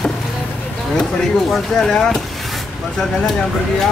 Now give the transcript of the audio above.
Jangan 1000. Ponsel ya. Ponsel sana jangan pergi ya.